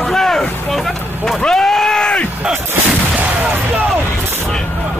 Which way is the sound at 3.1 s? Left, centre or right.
Right.